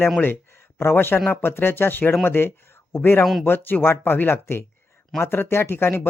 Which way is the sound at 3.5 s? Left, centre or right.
Left.